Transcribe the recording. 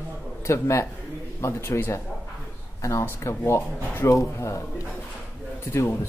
To have met Mother Teresa and ask her what drove her to do all this.